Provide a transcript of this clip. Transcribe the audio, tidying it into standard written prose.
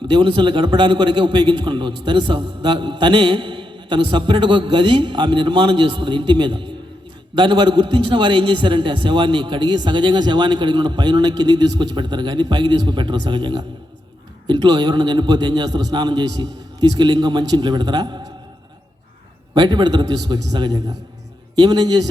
దేవుని సన్నిధిలో గడపడానికి కొరకే ఉపయోగించుకుని ఉండవచ్చు. తనే తను సపరేట్గా ఒక గది ఆమె నిర్మాణం చేసుకున్నది ఇంటి మీద. దాన్ని వారు గుర్తించిన వారు ఏం చేశారంటే ఆ శవాన్ని కడిగి, సహజంగా శవాన్ని కడిగిన పైన కిందికి తీసుకొచ్చి పెడతారు కానీ పైకి తీసుకొని పెట్టరు. సహజంగా ఇంట్లో ఎవరైనా చనిపోతే ఏం చేస్తారు? స్నానం చేసి తీసుకెళ్ళి ఇంకా మంచి ఇంట్లో పెడతారా? బయట పెడతారు తీసుకొచ్చి. సహజంగా ఏమైనా ఏం చేశారు?